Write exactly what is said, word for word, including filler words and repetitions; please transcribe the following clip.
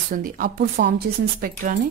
అప్పుడు ఫామ్ చేసిన స్పెక్ట్రాని.